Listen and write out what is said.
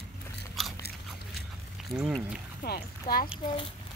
Okay, glasses.